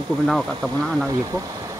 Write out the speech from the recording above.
ᱠᱚ ᱵᱮᱱᱟᱣ ᱟᱠᱟᱫ ᱛᱟᱵᱚᱱᱟ ᱚᱱᱟ ᱤᱭᱟᱹ ᱠᱚ᱾